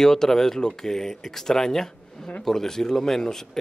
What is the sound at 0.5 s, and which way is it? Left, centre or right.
Speech, left.